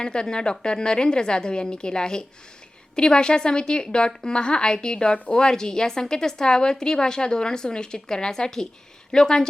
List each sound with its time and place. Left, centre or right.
0.0 s a woman's voice: left